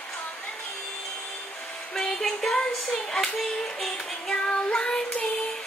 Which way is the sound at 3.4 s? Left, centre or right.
Centre.